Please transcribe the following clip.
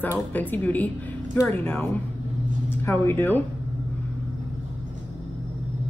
So Fenty Beauty, you already know how we do.